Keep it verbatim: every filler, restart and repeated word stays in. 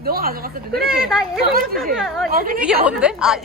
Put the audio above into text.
너가 가져갔을 때. 그래, 나 얘 생각하자. 어, 이게 뭔데? 아.